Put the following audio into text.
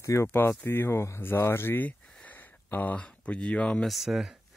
5. září a podíváme se,